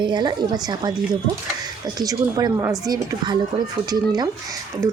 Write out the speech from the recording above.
গেল, এবার চাপা দিয়ে দেবো। তা কিছুক্ষণ পরে মাছ দিয়ে একটু ভালো করে ফুটিয়ে নিলাম। তো।